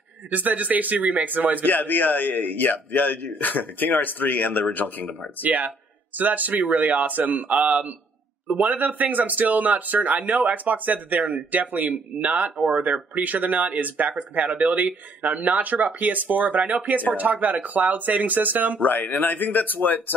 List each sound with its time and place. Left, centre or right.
0.3 s speech: right
1.7 s a man's voice: left
5.4 s speech: right
18.8 s a man's voice: left